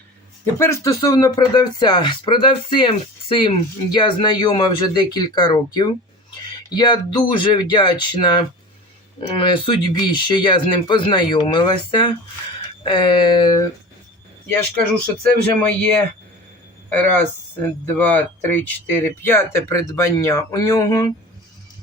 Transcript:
Тепер стосовно продавця. З продавцем цим я знайома вже декілька років. Я дуже вдячна судьбі, що я з ним познайомилася. Я ж кажу, що це вже моє раз, два, три, чотири, п'яте придбання у нього.